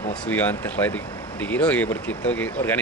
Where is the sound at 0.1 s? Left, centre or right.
Centre.